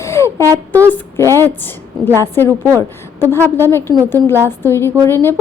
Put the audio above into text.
এত স্ক্র্যাচ গ্লাসের উপর। তো ভাবলাম একটা নতুন গ্লাস তৈরি করে নেব।